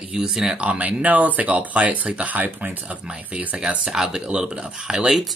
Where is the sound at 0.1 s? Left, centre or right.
Centre.